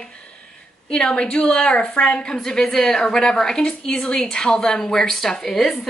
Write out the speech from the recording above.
You know, my doula or a friend comes to visit or whatever, I can just easily tell them where stuff is.